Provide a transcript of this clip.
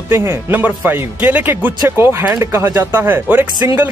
होते हैं। नंबर 5, केले के गुच्छे को हैंड कहा जाता है और एक सिंगल